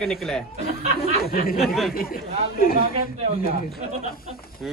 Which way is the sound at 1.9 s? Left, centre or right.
Left.